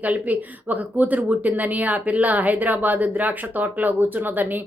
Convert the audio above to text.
కలిపి ఒక కూతురు పుట్టిందని, ఆ పిల్ల హైదరాబాద్ ద్రాక్ష తోటలో కూర్చున్నదని.